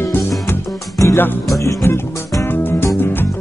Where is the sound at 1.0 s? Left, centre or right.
Left.